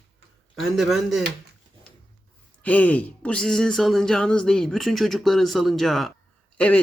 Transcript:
Ben de, ben de. Hey, bu sizin salıncağınız değil, bütün çocukların salıncağı. Evet.